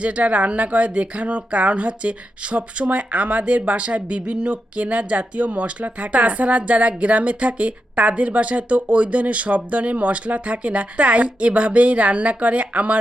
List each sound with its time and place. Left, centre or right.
0.0 s speech: right